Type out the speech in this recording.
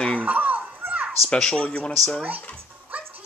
Special you want to say?